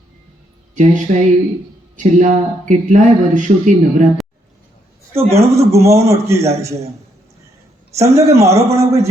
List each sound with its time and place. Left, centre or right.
0.8 s speech: right
5.1 s a man's voice: centre
7.9 s a man's voice: centre